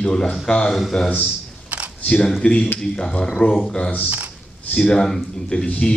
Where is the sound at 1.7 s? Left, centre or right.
Right.